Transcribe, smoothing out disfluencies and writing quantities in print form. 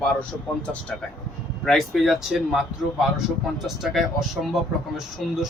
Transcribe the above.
1250 টাকায়। প্রাইস পেয়ে যাচ্ছেন মাত্র 1250 টাকায়। অসম্ভব রকমের সুন্দর।